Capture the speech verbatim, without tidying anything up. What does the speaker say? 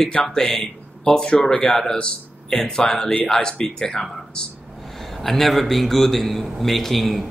Campaign, offshore regattas, and finally high-speed catamarans. I've never been good in making